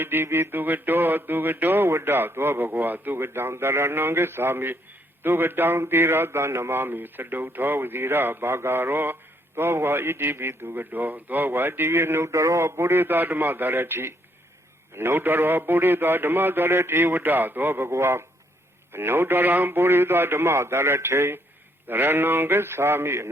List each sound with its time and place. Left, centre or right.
0.0 s a man's voice: right